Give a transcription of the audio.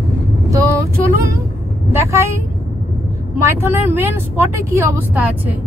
তো চলুন দেখাই মাইথনের মেন স্পটে কি অবস্থা আছে।